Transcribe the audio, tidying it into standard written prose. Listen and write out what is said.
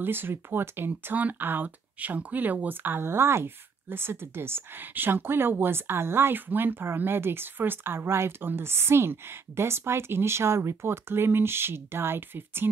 Police report and turned out Shanquella was alive. Listen to this. Shanquella was alive when paramedics first arrived on the scene, despite initial report claiming she died 15